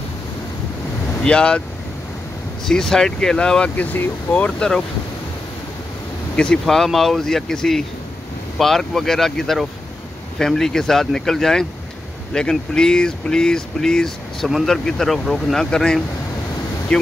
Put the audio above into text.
या सी साइड के अलावा किसी और तरफ, किसी फार्म हाउस या किसी पार्क वगैरह की तरफ फैमिली के साथ निकल जाएं, लेकिन please please please समुंदर की तरफ रुख ना करें।